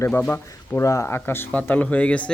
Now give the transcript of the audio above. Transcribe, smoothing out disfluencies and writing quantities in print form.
বাবা, পুরা আকাশ পাতাল হয়ে গেছে।